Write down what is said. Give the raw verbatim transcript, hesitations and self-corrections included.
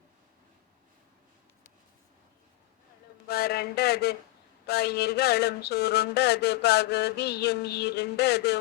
வறண்டது பயிர்களும் சுருண்டது பகுதியும் இருண்டது.